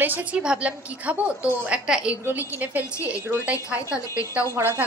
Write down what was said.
এসেছি, ভাবলাম কি খাবো, তো একটা এগরোলই কিনে ফেলছি, এগরোলটাই খাই, তাহলে পেটটাও ভরা থাকবে।